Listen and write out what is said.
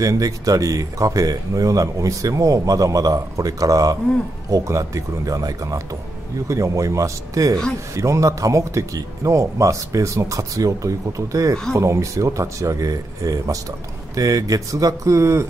然できたり、カフェのようなお店もまだまだこれから多くなってくるんではないかなというふうに思いまして、いろんな多目的の、スペースの活用ということで、このお店を立ち上げましたと。で、月額